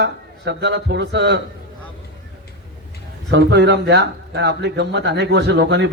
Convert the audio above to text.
शब्दाला थोडस स्वल्पविराम द्या, कारण आपली गंमत अनेक वर्ष लोकांनी.